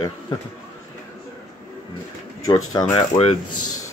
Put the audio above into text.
Georgetown Atwoods.